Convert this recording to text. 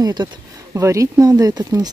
Этот варить надо, этот не.